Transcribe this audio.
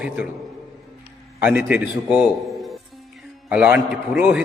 అని తెలుసుకో. అలాంటి పురోహితుడు.